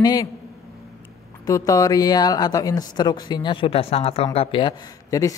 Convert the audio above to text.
Ini tutorial atau instruksinya sudah sangat lengkap ya. Jadi